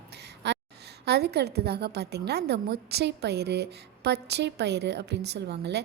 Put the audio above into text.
அதுக்கு அடுத்ததாக பார்த்திங்கன்னா இந்த மொச்சை பயிறு, பச்சை பயிறு அப்படின்னு சொல்லுவாங்கள்ல.